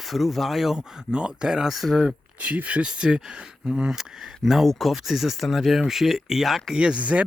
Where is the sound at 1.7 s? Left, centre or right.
Centre.